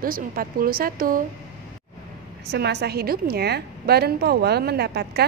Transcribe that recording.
1941. Semasa hidupnya, Baden-Powell mendapatkan